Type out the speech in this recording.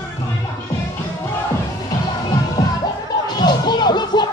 Pull up.